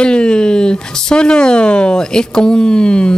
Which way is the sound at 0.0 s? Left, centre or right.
Centre.